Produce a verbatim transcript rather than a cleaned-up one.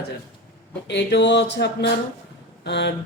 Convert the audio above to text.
হাজার। এটাও হচ্ছে আপনার।